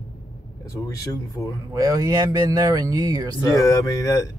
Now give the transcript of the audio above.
That's what we shooting for. Well, he hadn't been there in years. So. Yeah, I mean, that.